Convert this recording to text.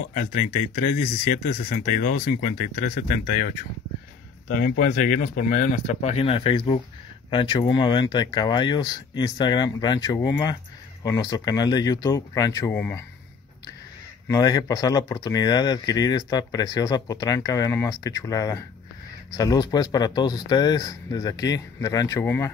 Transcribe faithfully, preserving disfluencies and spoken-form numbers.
Al treinta y tres diecisiete sesenta y dos cincuenta y tres setenta y ocho. También pueden seguirnos por medio de nuestra página de Facebook Rancho Guma Venta de Caballos, Instagram Rancho Guma o nuestro canal de YouTube Rancho Guma. No deje pasar la oportunidad de adquirir esta preciosa potranca, vean nomás qué chulada. Saludos pues para todos ustedes desde aquí de Rancho Guma.